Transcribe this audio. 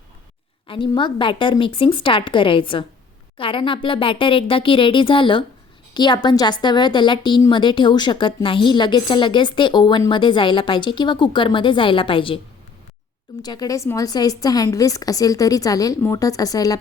आणि मग batter mixing start करायचं, कारण आपलं बॅटर एकदा की रेडी झालं की आपण जास्त वेळ त्याला टीनमध्ये ठेवू शकत नाही. लगेचच्या लगेच ते ओव्हनमध्ये जायला पाहिजे किंवा कुकरमध्ये जायला पाहिजे. तुमच्याकडे स्मॉल साईजचा हँडविस्क असेल तरी चालेल, मोठंच असायला.